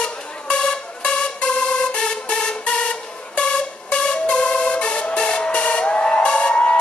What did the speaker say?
(no speech)